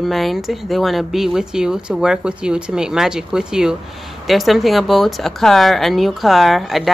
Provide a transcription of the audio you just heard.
Mind. They want to be with you, to work with you, to make magic with you. There's something about a car, a new car, a